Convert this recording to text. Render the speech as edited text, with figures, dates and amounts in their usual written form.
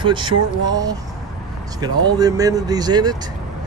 Foot short wall. It's got all the amenities in it.